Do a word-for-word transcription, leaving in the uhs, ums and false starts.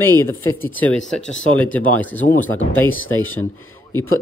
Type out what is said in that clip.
Me, the fifty-two is such a solid device. It's almost like a base station. You put